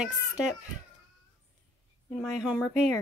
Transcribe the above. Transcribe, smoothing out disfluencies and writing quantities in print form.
Next step in my home repair.